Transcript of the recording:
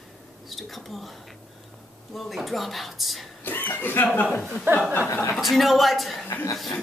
Just a couple lowly dropouts. But you know what?